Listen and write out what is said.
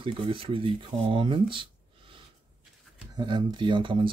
We go through the commons and the uncommons.